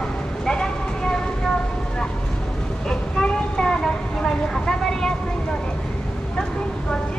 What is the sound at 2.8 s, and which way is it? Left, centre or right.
Vehicle, centre.